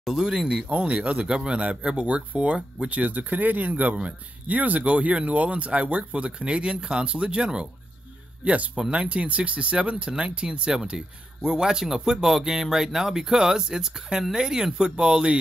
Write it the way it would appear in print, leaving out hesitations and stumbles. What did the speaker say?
Saluting the only other government I've ever worked for, which is the Canadian government. Years ago here in New Orleans, I worked for the Canadian Consulate General. Yes, from 1967 to 1970. We're watching a football game right now because it's Canadian Football League.